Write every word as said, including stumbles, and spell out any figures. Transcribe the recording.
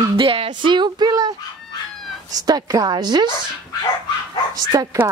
Gde si upila? Šta kažeš? Šta kažeš?